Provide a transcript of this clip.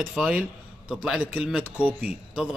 File تطلع لك كلمة copy، تضغط.